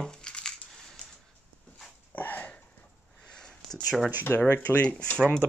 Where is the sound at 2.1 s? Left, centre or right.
Left.